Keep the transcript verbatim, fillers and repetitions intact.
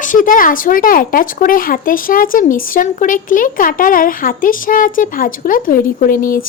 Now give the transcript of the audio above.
সীতার আঁচলটা অ্যাটাচ করে হাতের সাহায্যে মিশ্রণ করে ক্লে কাটার আর হাতের সাহায্যে ভাঁজগুলো তৈরি করে নিয়েছি।